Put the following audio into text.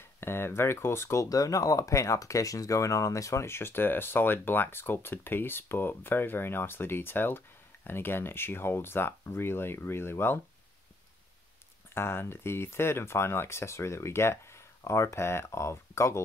Very cool sculpt though. Not a lot of paint applications going on on this one. It's just a solid black sculpted piece, but very, very nicely detailed. And again, she holds that really, really well. And the third and final accessory that we get are a pair of goggles.